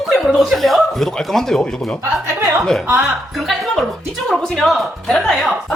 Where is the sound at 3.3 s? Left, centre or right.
Centre.